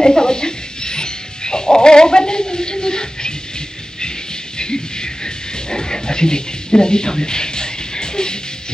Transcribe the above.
Esa bacha. O vete esa bacha, no. Así de ladito.